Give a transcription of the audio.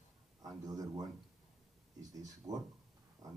And the other one is this work. And